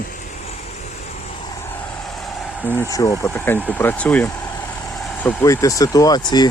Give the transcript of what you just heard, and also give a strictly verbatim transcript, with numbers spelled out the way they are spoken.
Ну нічого, потихеньку працюємо, щоб вийти з ситуації.